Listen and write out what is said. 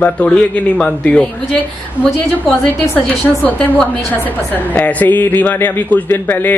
बात थोड़ी है कि नहीं मानती हो। मुझे जो पॉजिटिव सजेशंस होते हैं वो हमेशा से पसंद है। ऐसे ही रीवा ने अभी कुछ दिन पहले